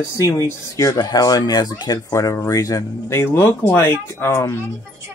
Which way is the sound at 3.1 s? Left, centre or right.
Left.